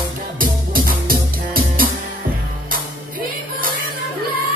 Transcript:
People in the